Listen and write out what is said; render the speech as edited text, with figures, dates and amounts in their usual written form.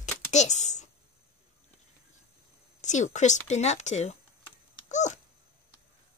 This. See what Chris been up to. Ooh.